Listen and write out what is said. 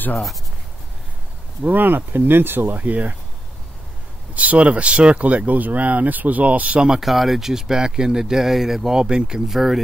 We're on a peninsula here. It's sort of a circle that goes around. This was all summer cottages back in the day. They've all been converted.